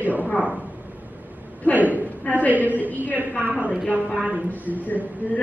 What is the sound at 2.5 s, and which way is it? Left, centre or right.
A woman's voice, right.